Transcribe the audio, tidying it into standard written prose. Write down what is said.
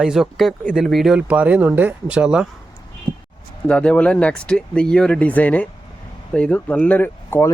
പ്രൈസൊക്കെ ഇതിൽ വീഡിയോയിൽ പറയുന്നുണ്ട് ഇൻഷാല്ലാ. ഇത് അതേപോലെ നെക്സ്റ്റ് ഇത് ഈ ഒരു ഡിസൈന്, ഇത് നല്ലൊരു ക്വാളിറ്റി.